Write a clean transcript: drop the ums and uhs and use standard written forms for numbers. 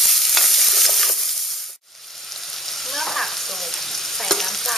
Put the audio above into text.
เมื่อผักสุกใส่น้ำเปล่า